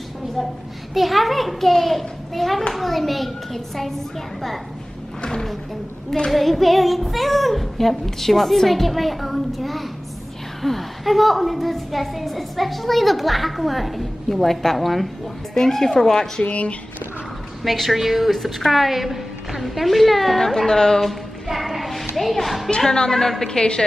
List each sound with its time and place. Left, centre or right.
0.9 s a woman's voice: centre
6.3 s a woman's voice: centre
15.5 s a woman's voice: centre
17.6 s a woman's voice: centre
20.6 s a woman's voice: centre
21.5 s child singing: centre
22.1 s a woman's voice: centre
22.9 s a woman's voice: centre